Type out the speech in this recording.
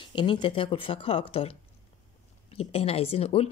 ان انت تاكل فاكهة أكتر. يبقى هنا عايزين نقول.